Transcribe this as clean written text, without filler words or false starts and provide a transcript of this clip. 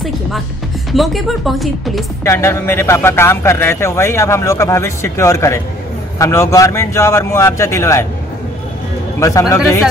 की मांग। मौके पर पहुंची पुलिस। के अंडर में मेरे पापा काम कर रहे थे, वही अब हम लोग का भविष्य सिक्योर करे, हम लोग गवर्नमेंट जॉब और मुआवजा दिलवाए, बस हम लोग यही।